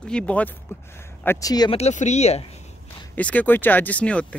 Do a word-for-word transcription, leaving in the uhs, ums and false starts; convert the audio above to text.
ही बहुत अच्छी है, मतलब फ्री है, इसके कोई चार्जेस नहीं होते।